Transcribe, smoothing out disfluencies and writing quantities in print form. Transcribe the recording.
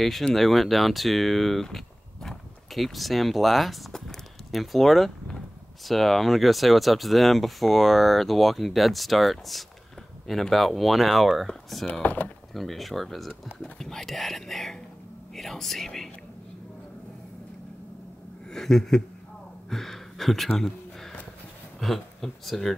They went down to Cape San Blas in Florida. So I'm gonna go say what's up to them before The Walking Dead starts in about 1 hour. So it's gonna be a short visit. My dad in there. He don't see me. I'm trying to. I'm sitting here.